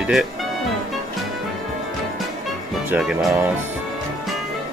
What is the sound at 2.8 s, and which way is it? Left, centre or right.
Speech, centre.